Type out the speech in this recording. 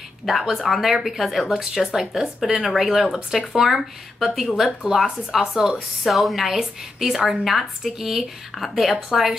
That was on there because it looks just like this, but in a regular lipstick form. But the lip gloss is also so nice. These are not sticky. They apply